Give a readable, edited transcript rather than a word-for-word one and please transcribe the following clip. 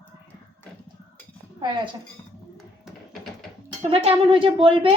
হয়ে গেছে। তোমরা কেমন হয়েছে বলবে।